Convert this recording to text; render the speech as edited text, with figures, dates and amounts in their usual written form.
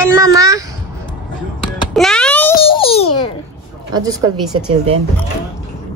Mamma. Nei! Ja, du skal vise til dem.